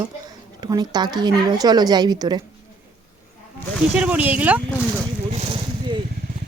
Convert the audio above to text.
একটুখানি তাকিয়ে নিল। চলো যাই ভিতরে। কিসের বড়ি এগুলো?